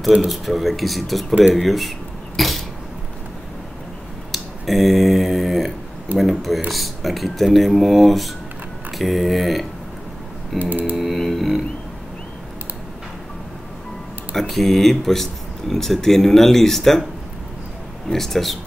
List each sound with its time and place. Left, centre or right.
0.3 s speech: centre
1.5 s cutlery: centre
4.3 s a sound: centre
6.1 s speech: centre
10.6 s computer keyboard: right
11.0 s music: centre
14.3 s speech: centre
18.1 s speech: centre